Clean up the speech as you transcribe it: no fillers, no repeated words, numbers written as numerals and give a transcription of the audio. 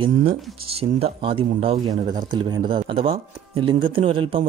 എന്ന് ചിന്ത ആദ്യം ഉണ്ടാവുകയാണ് യഥാർത്ഥത്തിൽ വേണ്ടത്. അഥവാ ലിംഗത്തിന് ഒരൽപ്പം